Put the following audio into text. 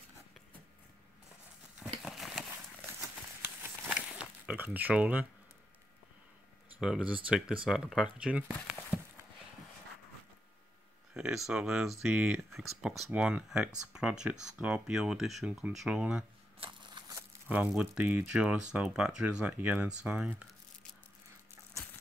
A controller. So let me just take this out of the packaging. Okay, so there's the Xbox One X Project Scorpio Edition controller, along with the Duracell batteries that you get inside.